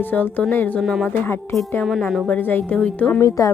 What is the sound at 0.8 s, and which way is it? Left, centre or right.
Music, centre.